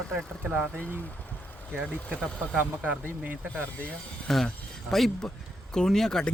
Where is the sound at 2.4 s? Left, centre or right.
Right.